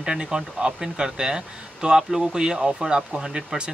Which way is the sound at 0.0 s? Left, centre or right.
Centre.